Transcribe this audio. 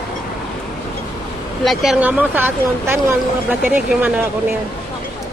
Belajar ngomong saat ngonten, belajarnya gimana, Pak Kunil?